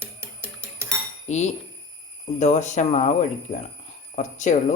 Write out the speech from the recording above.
ഈ ദോശമാവ് ഒഴിക്കുകയാണ്. കുറച്ചേ ഉള്ളൂ.